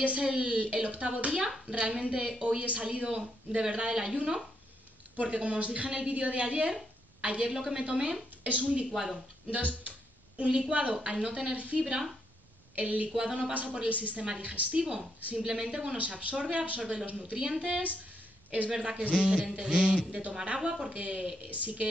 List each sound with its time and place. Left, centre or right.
0.0 s a woman's voice: right
5.1 s a woman's voice: right
7.5 s speech: centre
7.8 s a woman's voice: right
8.9 s speech: centre
9.5 s a sound: right
10.7 s a woman's voice: right
11.5 s speech: right
11.8 s speech: centre
13.1 s a woman's voice: right
13.5 s speech: right
14.8 s a woman's voice: right
16.0 s a woman's voice: right
21.5 s speech: right